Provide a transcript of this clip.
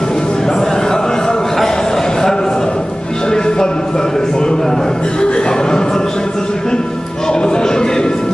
11. תשאלי אחד קצת, אבל למה צד 12 שבטים? 12 שבטים.